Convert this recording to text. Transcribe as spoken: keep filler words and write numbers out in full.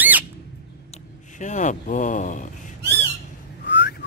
شاباش۔